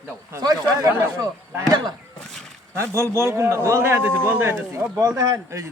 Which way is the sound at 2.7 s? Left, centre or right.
Right.